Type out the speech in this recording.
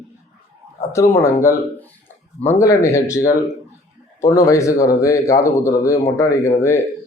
திருமணங்கள், மங்கள நிகழ்ச்சிகள், பொண்ணு வயசுக்கு வர்றது, காது குத்துறது, மொட்டை அடிக்கிறது.